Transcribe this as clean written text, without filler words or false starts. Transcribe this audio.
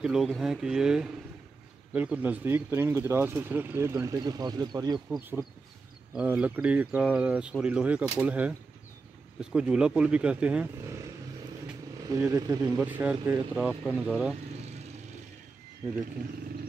के लोग हैं कि ये बिल्कुल नज़दीक तरीन गुजरात से सिर्फ 1 घंटे के फासले पर ये खूबसूरत लकड़ी का, सॉरी लोहे का पुल है। इसको झूला पुल भी कहते हैं। तो ये देखें भिम्बर शहर के अतराफ़ का नज़ारा, ये देखें।